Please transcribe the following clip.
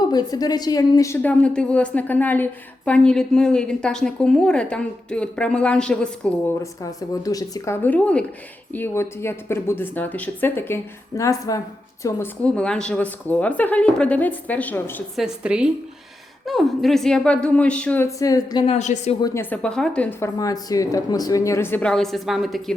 Подобається. До речі, я нещодавно дивилась на каналі пані Людмили "Вінтажна комора", там от про меланжеве скло розказувала. Дуже цікавий ролик. І от я тепер буду знати, що це таке назва цьому склу меланжеве скло. А взагалі продавець стверджував, що це Стрий. Ну, друзі, я думаю, що це для нас вже сьогодні забагато інформації. Так, ми сьогодні розібралися з вами такі.